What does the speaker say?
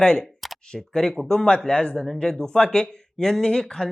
राहिले. शेतकरी कुटुंबातल्याच धनंजय दुफाके यांनीही.